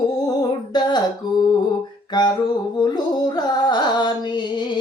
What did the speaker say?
గుడ్డకు కరువులు రాని.